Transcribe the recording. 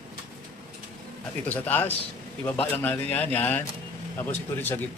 At ito sa taas, ibaba lang natin yan, yan. Tapos ito rin sa gitna.